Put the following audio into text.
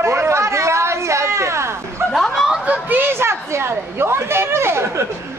これは出会いやって。ラモンズ T シャツやで。呼んでるで。